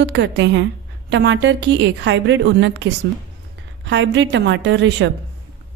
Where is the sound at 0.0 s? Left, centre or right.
Right.